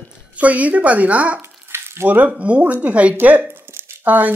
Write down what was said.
So இது பார்த்தீங்கன்னா ஒரு 3 இன்ச்சு ஹைட்டு.